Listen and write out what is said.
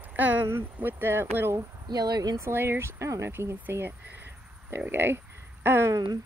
With the little yellow insulators. I don't know if you can see it. There we go.